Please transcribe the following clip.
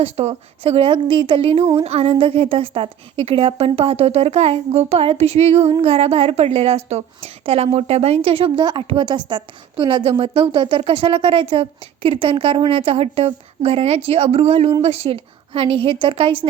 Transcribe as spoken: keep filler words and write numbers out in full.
असतो. सगळे अगदी तल्लीन होऊन आनंद घेत असतात. इकडे आपण पाहतो तर काय, गोपाळ पिशवी घेऊन घराबाहेर पडलेला असतो. त्याला मोठ्या बाईंचे शब्द आठवत असतात. तुला जमत नव्हतं तर कशाला करायचं कीर्तनकार होण्याचा हट्ट, घराण्याची अब्रू घालवून बसशील आणि हे तर काहीच नाही.